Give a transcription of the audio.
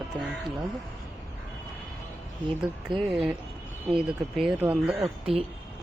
பார்த்தீங்களா? இதுக்கு பேர் வந்து அத்தி.